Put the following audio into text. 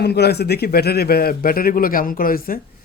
কেমন করা হয়েছে দেখি, ব্যাটারিগুলো কেমন করা হয়েছে।